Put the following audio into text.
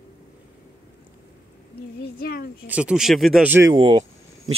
Nie wiedziałam, że Co tu się wydarzyło?